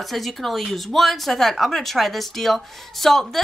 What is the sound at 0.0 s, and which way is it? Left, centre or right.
Speech, centre.